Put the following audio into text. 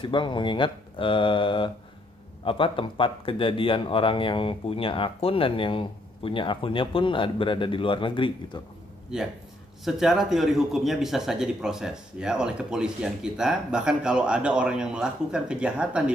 Sih Bang, mengingat apa tempat kejadian orang yang punya akun dan yang punya akunnya pun berada di luar negeri gitu. Ya, secara teori hukumnya bisa saja diproses ya oleh kepolisian kita. Bahkan kalau ada orang yang melakukan kejahatan di